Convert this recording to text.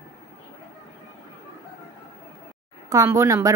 Combo number.